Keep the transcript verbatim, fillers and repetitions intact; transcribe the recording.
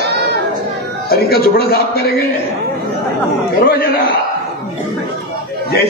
और इनका झोपड़ा साफ करेंगे, करो जरा। जैसे।